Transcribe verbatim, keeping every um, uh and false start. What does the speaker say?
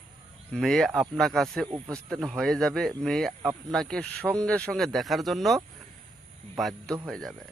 মেয়ে আপনার কাছে উপস্থিত হয়ে যাবে, মেয়ে আপনাকে সঙ্গে সঙ্গে দেখার জন্য বাধ্য হয়ে যাবে।